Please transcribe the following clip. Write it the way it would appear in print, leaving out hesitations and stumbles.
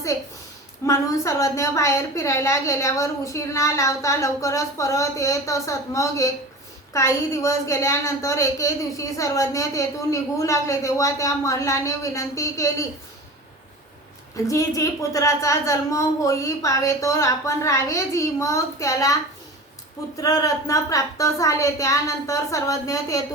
असे. म्हणून सर्वज्ञ बाहेर फिरायला गेल्यावर उशीर न लावता लवकरच परत येत असत. मग काही दिवस गेल्यानंतर एके दिवशी सर्वज्ञ तेथून निघू लागले. तेव्हा त्या महल्लाने विनंती केली, जी जी पुत्राचा जन्म होई पावेतोर आपण राहावे जी. मग त्याला पुत्ररत्न प्राप्त झाले. त्यानंतर सर्वज्ञ तेथून.